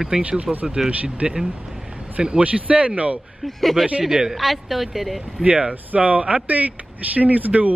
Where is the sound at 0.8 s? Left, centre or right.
Right.